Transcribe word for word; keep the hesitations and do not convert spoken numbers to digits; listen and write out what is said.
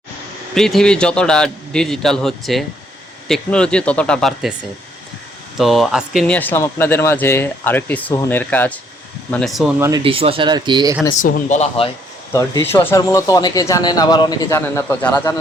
পৃথিবী যতটা ডিজিটাল হচ্ছে, টেকনোলজি ততটা বাড়তেছে। তো আজকে নিয়ে আসলাম আপনাদের মাঝে আরেকটি সোহনের কাজ, মানে সোহন মানে ডিশওয়াশার আর কি, এখানে সোহন বলা হয়। তো ডিশওয়াশার মূলত অনেকে জানেন, আবার অনেকে জানেন না। তো যারা জানেন।